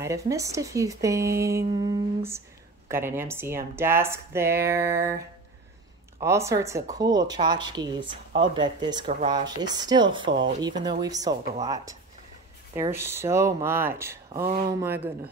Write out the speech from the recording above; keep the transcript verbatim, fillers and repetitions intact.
Might have missed a few things. Got an M C M desk there. All sorts of cool tchotchkes. I'll bet this garage is still full, even though we've sold a lot. There's so much. Oh my goodness.